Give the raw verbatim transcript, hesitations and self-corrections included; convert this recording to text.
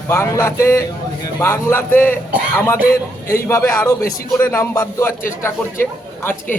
বাংলাতে বাংলাতে আমাদের এইভাবে আরও বেশি করে নাম বাদ দেওয়ার চেষ্টা করছে আজকে।